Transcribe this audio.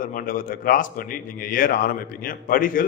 மண்டபத்தை கிராஸ் பண்ணி நீங்க ஏற ஆரம்பிப்பீங்க. படிகள்.